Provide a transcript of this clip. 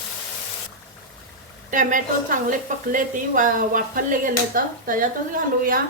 Tomato चांगले पकले, ती वाफरले गेले तर त्याच्यातच घालूया.